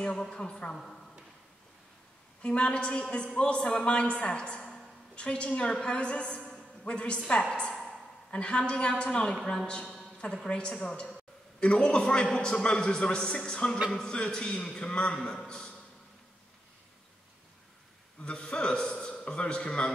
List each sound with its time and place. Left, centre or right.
0.0 s a woman's voice: centre
2.4 s a man's voice: left
18.2 s a man's voice: centre